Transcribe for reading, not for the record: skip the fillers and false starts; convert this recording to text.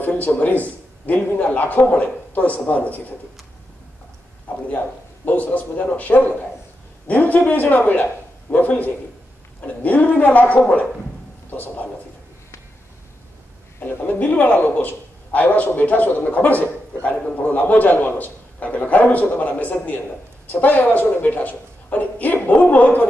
મહેફિલ છે મરીઝ, દિલ વિના લાખો મળે તો એ સભા નથી થતી. આપણે ત્યાં બહુ સરસ મજાનો શેર લખાય, દિલથી બે જણા મળ્યા મહેફિલ થઈ ગઈ, અને દિલ વિના લાખો મળે તો સભા નથી થતી. એટલે તમે દિલવાળા લોકો છો, આવ્યા છો, બેઠા છો, તમને ખબર છે કે કાર્યક્રમ થોડો લાંબો ચાલવાનો છે, કારણ કે લખાયેલું છે તમારા મેસેજની અંદર, છતાંય આવ્યા છો ને બેઠા છો, અને એ બહુ મહત્વની.